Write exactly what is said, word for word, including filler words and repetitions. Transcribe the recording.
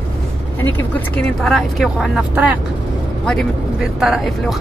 يعني كيف قلت كاينين طرائف كيوقعوا لنا في الطريق، وهذه من بين الطرائف اللي.